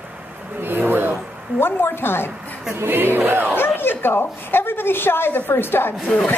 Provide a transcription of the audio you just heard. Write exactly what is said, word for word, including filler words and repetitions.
We will. One more time. We will. There you go. Everybody's shy the first time through.